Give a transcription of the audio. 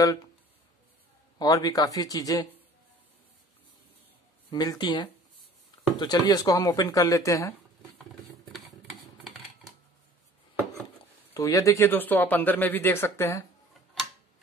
और भी काफ़ी चीज़ें मिलती हैं। तो चलिए इसको हम ओपन कर लेते हैं। तो यह देखिए दोस्तों, आप अंदर में भी देख सकते हैं।